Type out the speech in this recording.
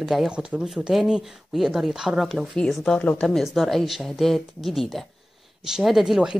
يرجع ياخد فلوسه تاني ويقدر يتحرك لو تم إصدار أي شهادات جديدة. الشهادة دي الوحيدة.